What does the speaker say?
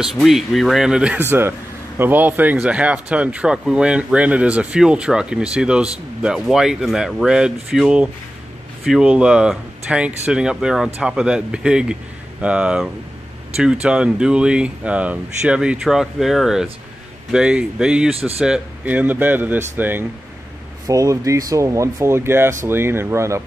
This week we ran it as a, of all things, a half-ton truck. We ran it as a fuel truck, and you see those, that white and that red fuel tank sitting up there on top of that big 2-ton dually Chevy truck there. Is they used to sit in the bed of this thing full of diesel and one full of gasoline and run up